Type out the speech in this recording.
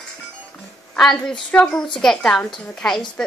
And we've struggled to get down to the caves, but